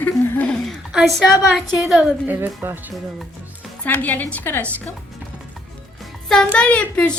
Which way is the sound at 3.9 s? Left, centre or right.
Left.